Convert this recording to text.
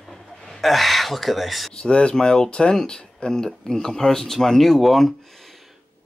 Look at this. So there's my old tent, and in comparison to my new one,